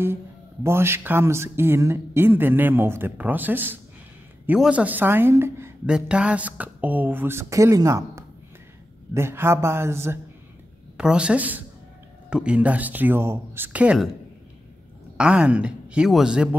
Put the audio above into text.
Bosch comes in the name of the process. He was assigned the task of scaling up the Haber's process to industrial scale, and he was able